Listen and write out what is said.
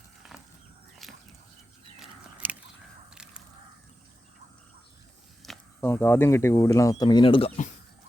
അപ്പോൾ നമുക്ക് ആദ്യം കിട്ടിയ കൂടിനകത്ത് മീനെടുക്കാം.